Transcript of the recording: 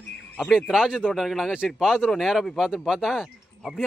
அப்படியே திராட்சை தோட்டம் இருக்குனாங்க. சரி பார்த்துருவோம், நேராக போய் பார்த்துட்டு பார்த்தா அப்படியே.